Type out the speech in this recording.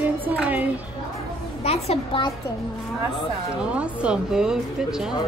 Inside. That's a button. Awesome. Awesome, Boo. Good job.